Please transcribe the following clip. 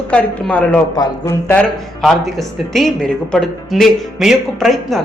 కార్యక్రమాలలో పాల్గొంటారు. ఆర్థిక స్థితి మెరుగుపడుతుంది. మీ యొక్క ప్రయత్నాలు.